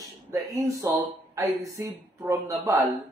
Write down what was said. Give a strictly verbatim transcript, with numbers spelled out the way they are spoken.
The insult I received from Nabal.